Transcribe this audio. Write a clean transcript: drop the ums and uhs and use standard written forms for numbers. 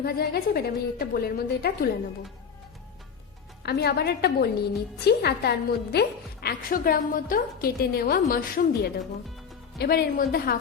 ভাজা হয়ে গেছে। এবার আমি একটা বোলের মধ্যে এটা তুলে নেব। আমি আবার একটা বোল নিয়ে নিচ্ছি আর তার মধ্যে 100 গ্রাম মতো কেটে নেওয়া মাশরুম দিয়ে দেবো। এবার এর মধ্যে হাফ